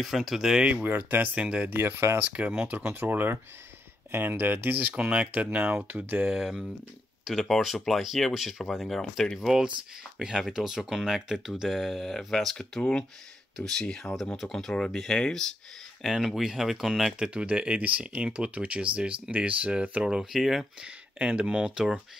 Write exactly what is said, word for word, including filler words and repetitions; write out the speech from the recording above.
Different today, we are testing the D F E S C motor controller, and uh, this is connected now to the um, to the power supply here, which is providing around thirty volts. We have it also connected to the V E S C tool to see how the motor controller behaves, and we have it connected to the A D C input, which is this, this uh, throttle here, and the motor.